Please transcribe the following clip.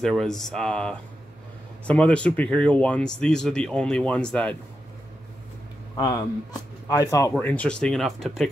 There was some other superhero ones. These are the only ones that I thought were interesting enough to pick.